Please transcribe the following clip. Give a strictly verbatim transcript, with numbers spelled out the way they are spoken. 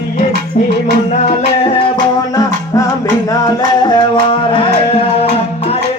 நீ முன்னால போனா நான் பின்னால வாரேன்.